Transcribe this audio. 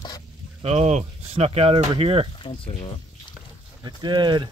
Oh, snuck out over here. Don't say that. It did.